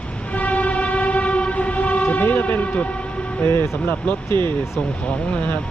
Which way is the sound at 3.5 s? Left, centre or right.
Left.